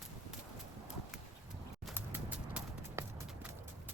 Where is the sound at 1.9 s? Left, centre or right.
Centre.